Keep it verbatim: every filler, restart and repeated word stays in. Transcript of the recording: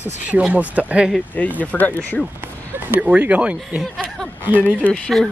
She almost, hey, hey, hey, you forgot your shoe. Where are you going? You need your shoe.